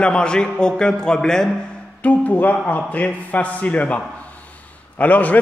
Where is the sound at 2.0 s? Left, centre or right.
Left.